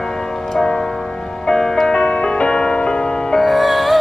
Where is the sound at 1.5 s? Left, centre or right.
Centre.